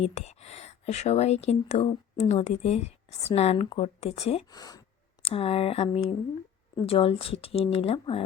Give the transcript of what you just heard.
আর সবাই কিন্তু নদীতে স্নান করতেছে। আর আমি জল ছিটিয়ে নিলাম। আর।